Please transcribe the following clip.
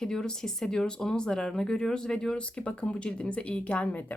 Ediyoruz, hissediyoruz, onun zararını görüyoruz ve diyoruz ki bakın bu cildimize iyi gelmedi.